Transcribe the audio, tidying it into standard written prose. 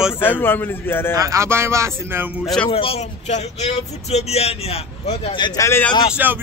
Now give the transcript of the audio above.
Every 1 minute bi ara. Aban ba ase na mu hwɛ fam. Ɛyɛ futuro biara ni a. Kyɛkyɛle Nyame hyɛ obi.